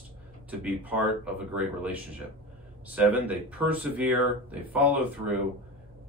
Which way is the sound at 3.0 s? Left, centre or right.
Centre.